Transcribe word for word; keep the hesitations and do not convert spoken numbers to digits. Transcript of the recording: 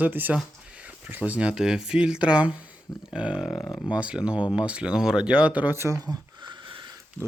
Прийшлося зняти фільтра е, масляного, масляного радіатора цього.